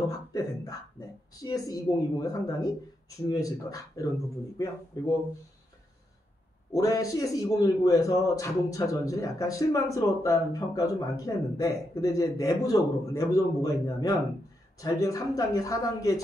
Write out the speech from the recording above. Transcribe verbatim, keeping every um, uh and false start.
확대된다. 네. 씨이에스 이공이공에 상당히 중요해질 거다. 이런 부분이고요. 그리고 올해 씨이에스 이공일구에서 자동차 전시는 약간 실망스러웠다는 평가가 좀 많긴 했는데, 근데 이제 내부적으로, 내부적으로 뭐가 있냐면, 자율주행 삼 단계, 사 단계.